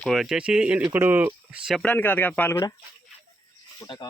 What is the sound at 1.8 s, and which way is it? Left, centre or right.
Speech, left.